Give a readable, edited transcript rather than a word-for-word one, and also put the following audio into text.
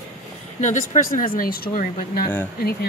No, this person has nice jewelry, but not anything.